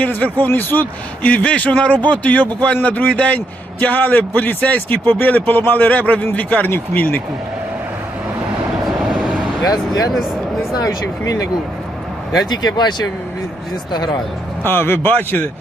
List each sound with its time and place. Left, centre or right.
0.0 s a man's voice: left
10.1 s a sound: centre
10.8 s speech: left
14.6 s speech: left
15.1 s a man's voice: left